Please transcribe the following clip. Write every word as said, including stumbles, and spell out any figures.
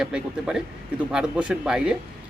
Apply করতে পারে, কিন্তু ভারতবর্ষের বাইরে।